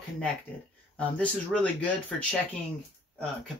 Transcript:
Connected. This is really good for checking capacity.